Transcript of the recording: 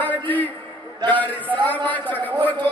Maji Dar es Salaam, changamoto.